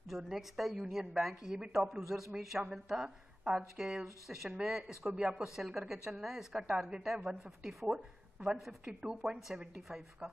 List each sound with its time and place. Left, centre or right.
0.2 s a woman's voice: centre
7.2 s a woman's voice: right
7.6 s a woman's voice: centre